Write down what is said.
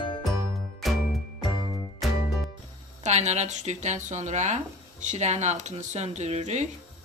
Qaynara düşdükdən sonra şirənin altını söndürürük.